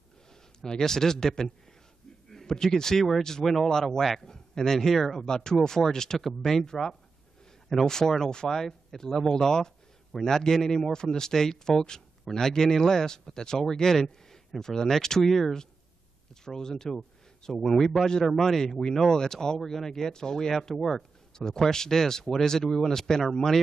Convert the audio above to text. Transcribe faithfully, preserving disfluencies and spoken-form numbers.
And I guess it is dipping. But you can see where it just went all out of whack. And then here, about two oh four, just took a main drop. In oh four and oh five, it leveled off. We're not getting any more from the state, folks. We're not getting any less, but that's all we're getting. And for the next two years, it's frozen too. So when we budget our money, we know that's all we're gonna get, it's all we have to work. So the question is, what is it we wanna spend our money